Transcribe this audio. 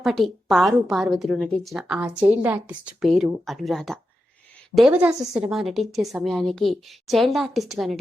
అప్పటి పారు పార్వతులు నటించిన ఆ చైల్డ్ ఆర్టిస్ట్ పేరు అనురాధ. దేవదాసు సినిమా నటించే సమయానికి చైల్డ్ ఆర్టిస్ట్గా.